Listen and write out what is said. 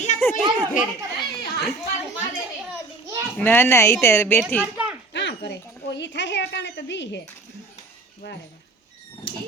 ના ના, ઈ તો બેઠી. કામ કરે ઓ ઈ થાય હે અટાણે તો દી હે. વારે વાહ.